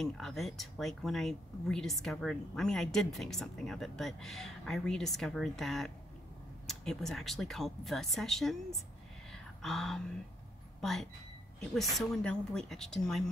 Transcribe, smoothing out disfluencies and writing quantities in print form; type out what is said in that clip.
Of it. Like when I rediscovered, I mean, I did think something of it, but I rediscovered that it was actually called The Sessions. But it was so indelibly etched in my